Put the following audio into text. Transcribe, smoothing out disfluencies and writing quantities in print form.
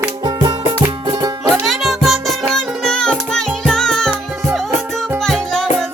মনের বদল মন না পাইলাম, শুধু পাইলাম।